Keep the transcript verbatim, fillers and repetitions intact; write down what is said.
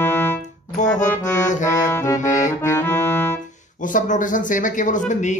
बहुत है तू लेकिन, वो सब नोटेशन सेम है, केवल उसमें नी।